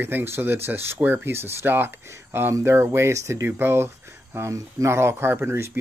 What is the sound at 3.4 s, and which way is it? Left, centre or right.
Speech, right.